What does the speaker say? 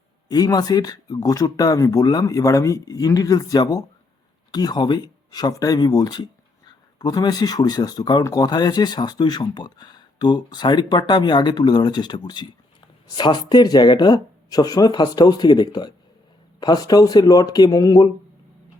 এই মাসের গোচরটা আমি বললাম, এবার আমি ইন ডিটেলস যাব, কি হবে সবটাই আমি বলছি। প্রথমে আসি শরীর স্বাস্থ্য, কারণ কথায় আছে স্বাস্থ্যই সম্পদ। তো শারীরিক পার্টটা আমি আগে তুলে ধরার চেষ্টা করছি। স্বাস্থ্যের জায়গাটা সবসময় ফার্স্ট হাউস থেকে দেখতে হয়। ফার্স্ট হাউসের লর্ডকে মঙ্গল।